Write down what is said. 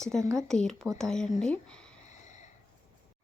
ఖచ్చితంగా తీరిపోతాయండి.